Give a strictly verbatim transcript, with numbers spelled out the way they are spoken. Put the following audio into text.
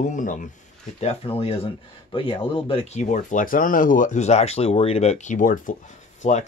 Aluminum. It definitely isn't. But yeah, a little bit of keyboard flex. I don't know who who's actually worried about keyboard flex.